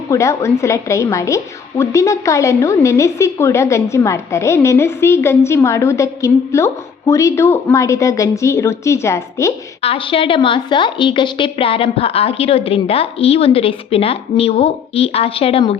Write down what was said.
ಕೂಡ ಒಂದ್ಸಲ ಟ್ರೈ ಮಾಡಿ. ಉದ್ದಿನ ಕಾಳನ್ನು ನೆನೆಸಿ ಕೂಡ ಗಂಜಿ ಮಾಡ್ತಾರೆ. ನೆನೆಸಿ ಗಂಜಿ ಮಾಡುವುದಕ್ಕಿಂತಲೂ ಹುರಿದು ಮಾಡಿದ ಗಂಜಿ ರುಚಿ ಜಾಸ್ತಿ. ಆಷಾಢ ಮಾಸ ಈಗಷ್ಟೇ ಪ್ರಾರಂಭ ಆಗಿರೋದ್ರಿಂದ ಈ ಒಂದು ರೆಸಿಪಿನ ನೀವು ಈ ಆಷಾಢ.